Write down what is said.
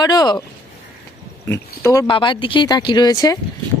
করো, তোর বাবার দিকেই তাকিয়ে রয়েছে।